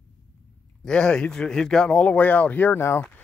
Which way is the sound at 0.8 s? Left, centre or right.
Centre.